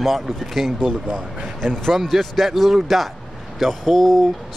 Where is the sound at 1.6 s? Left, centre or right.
Centre.